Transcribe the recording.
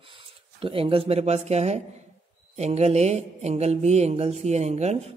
तो एंगल्स मेरे पास क्या है, angle A, angle B, angle C and angle